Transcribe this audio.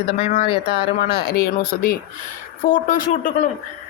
മാറിയ താരമാണ് രേണു സുധി. ഫോട്ടോഷൂട്ടുകളും.